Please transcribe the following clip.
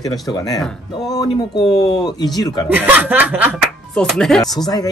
手の人がね、どうにもこういじるからね。そうっすね。素材が。